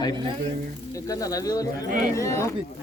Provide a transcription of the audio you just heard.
ఎక్కడ రవి?